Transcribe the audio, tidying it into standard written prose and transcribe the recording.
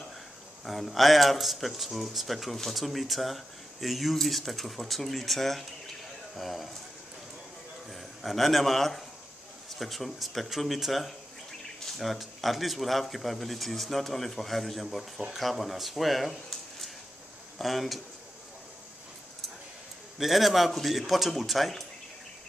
An IR spectrophotometer, a UV spectrophotometer, an NMR spectrometer that at least will have capabilities not only for hydrogen but for carbon as well. And the NMR could be a portable type.